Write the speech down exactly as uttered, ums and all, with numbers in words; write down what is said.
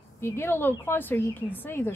If you get a little closer, you can see there's